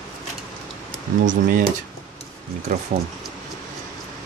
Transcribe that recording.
Нужно менять микрофон.